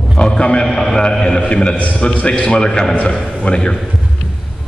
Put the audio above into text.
I'll comment on that in a few minutes. Let's take some other comments I want to hear.